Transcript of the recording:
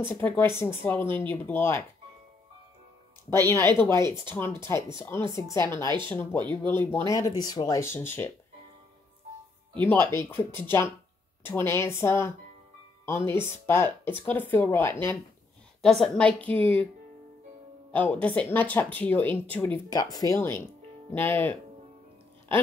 Are progressing slower than you would like. But, you know, either way, it's time to take this honest examination of what you really want out of this relationship. You might be quick to jump to an answer on this, but it's got to feel right. Now, does it make you, oh, does it match up to your intuitive gut feeling? You know,